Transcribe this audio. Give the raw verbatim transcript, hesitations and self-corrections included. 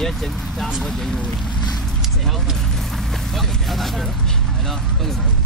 而家整差唔多整好啦。嗰條橋係咯，嗰條。